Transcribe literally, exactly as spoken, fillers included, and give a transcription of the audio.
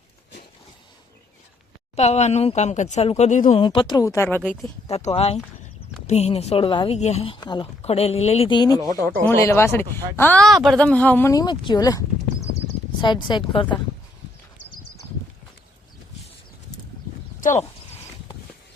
પાવાનું કામકાજ ચાલુ કરી દીધું. હું પતરું ઉતારવા ગઈ હતી તા તો આ ભીને છોડવા આવી ગયા હે. હાલો, ખડેલી લઈ લીધી એની, હું લઈ લે વાસળી. હા, પણ તમે હા મને એમ જ કયો લે, સાઈડ સાઈડ કરતા. ચલો.